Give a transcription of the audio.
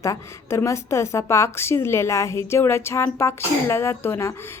तर मस्त असा पाक शिजलेला आहे. जेवढा छान पाक शिजला जातो ना.